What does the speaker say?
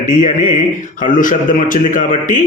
D అనే హల్లు శబ్దం వచ్చింది కాబట్టి.